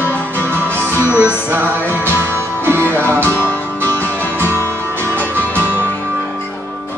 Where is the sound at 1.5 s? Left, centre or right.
Right.